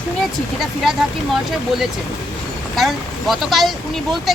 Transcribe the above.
শুনেছি যেটা ফিরহাদ হাকিম মহাশয় বলেছেন, কারণ গতকাল উনি বলতে